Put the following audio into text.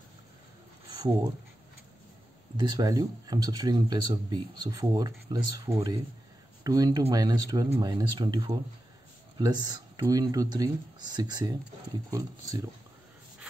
4, this value I am substituting in place of b. So 4 plus 4a, 2 into minus 12 minus 24 plus 2 into 3 6a equal 0.